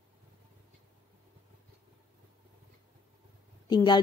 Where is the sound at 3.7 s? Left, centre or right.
Centre.